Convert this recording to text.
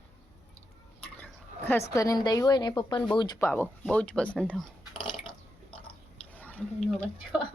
ખાસ કરીને દહીં હોય ને એ પપ્પાને બહુ જ ભાવો, બહુ જ પસંદ હોય.